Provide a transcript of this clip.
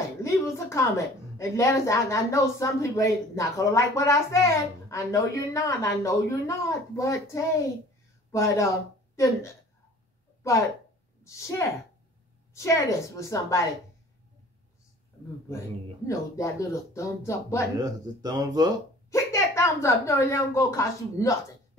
Leave us a comment and let us. I know some people ain't not gonna like what I said. I know you're not. I know you're not. But hey, but share this with somebody. But you know that little thumbs up button. Yeah, the thumbs up. Hit that thumbs up. No, it don't go cost you nothing.